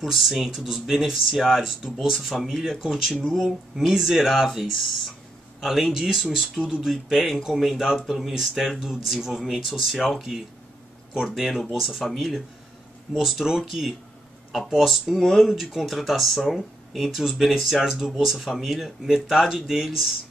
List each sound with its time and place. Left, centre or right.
0.0 s speech: centre
3.3 s speech: centre
3.7 s speech: centre